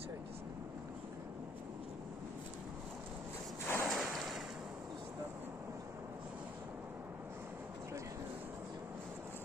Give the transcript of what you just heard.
(no speech)